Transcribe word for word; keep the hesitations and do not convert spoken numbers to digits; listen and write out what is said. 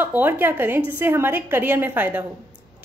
और क्या करें जिससे हमारे करियर में फ़ायदा हो।